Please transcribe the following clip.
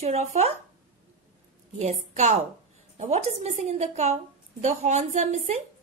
Of a, yes, cow. Now what is missing in the cow? The horns are missing.